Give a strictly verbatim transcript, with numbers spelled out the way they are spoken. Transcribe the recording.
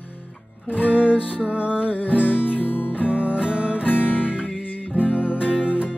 Pues ha hecho maravillas.